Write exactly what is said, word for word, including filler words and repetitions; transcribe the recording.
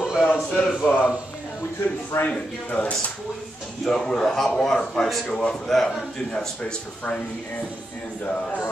Well, instead of, uh, we couldn't frame it because the, where the hot water pipes go up for that, we didn't have space for framing and, and uh,